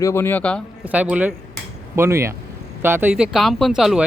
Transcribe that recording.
Video बनवूया का? तर साहेब बोलले बनवूया. तर आता इथे काम पण चालू आहे.